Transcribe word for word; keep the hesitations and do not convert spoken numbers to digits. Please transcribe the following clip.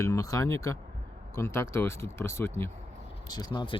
Механіка. Контакти ось тут присутні. шістнадцять.